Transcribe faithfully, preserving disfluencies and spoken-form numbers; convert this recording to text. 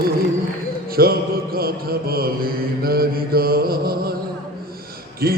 সব কথা বলে না হৃদয়। কি।